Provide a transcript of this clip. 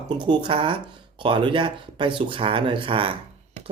คุณครูคะขออนุญาตไปสุขาหน่อยค่ะ